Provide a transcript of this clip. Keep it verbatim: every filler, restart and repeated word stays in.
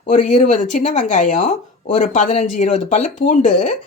ஒரு இருபது சின்ன வெங்காயம், ஒரு பதினஞ்சு இருபது பல் பூண்டு.